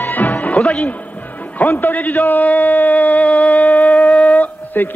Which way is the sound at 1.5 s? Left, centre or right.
Left.